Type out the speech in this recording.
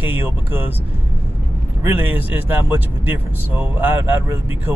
KO, because really it's not much of a difference. So I'd rather be covered.